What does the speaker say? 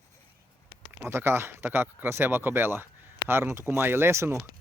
Отака така красива кобила. Гарну таку має лисину.